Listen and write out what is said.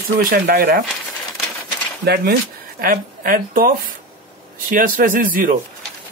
Distribution diagram. That means at top shear stress is 0.